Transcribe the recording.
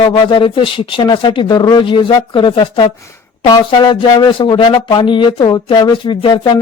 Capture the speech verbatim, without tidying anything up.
बाजार येथे शिक्षणासाठी दररोज ये जा करत असतात. पावसाळ्यात ज्यावेळेस ओढ्याला पाणी येतो, त्यावेळेस विद्यार्थ्यांना.